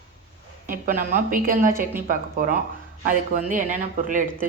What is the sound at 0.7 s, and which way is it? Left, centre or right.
Speech, right.